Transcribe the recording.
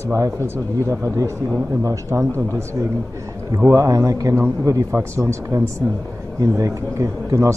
Zweifels und jeder Verdächtigung immer stand und deswegen die hohe Anerkennung über die Fraktionsgrenzen hinweg genossen.